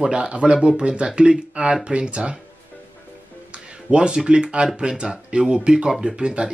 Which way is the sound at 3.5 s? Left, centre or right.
Right.